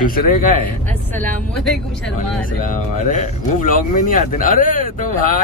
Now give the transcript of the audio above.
दूसरे का है। अस्सलाम वालेकुम शर्मा। अरे वो व्लॉग में नहीं आते ना। अरे तो भाई।